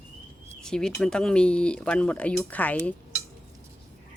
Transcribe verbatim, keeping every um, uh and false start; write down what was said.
ชีวิตมันต้องมีวันหมดอายุไข